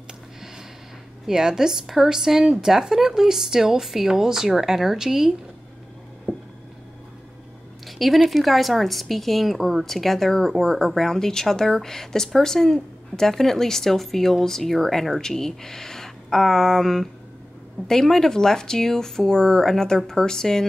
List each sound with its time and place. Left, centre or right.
1.2 s a woman's voice: centre
6.3 s a sound: right
7.8 s a woman's voice: centre